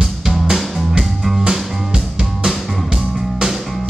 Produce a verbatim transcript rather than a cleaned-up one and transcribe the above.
(no speech)